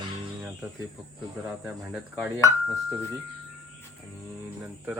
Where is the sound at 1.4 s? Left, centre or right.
Centre.